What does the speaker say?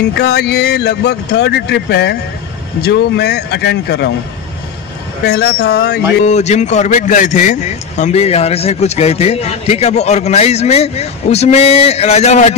इनका ये लगभग थर्ड ट्रिप है जो मैं अटेंड कर रहा हूँ। पहला था ये जिम कॉर्बेट गए थे, हम भी यहाँ से कुछ गए थे, ठीक है। वो ऑर्गेनाइज में उसमें राजा।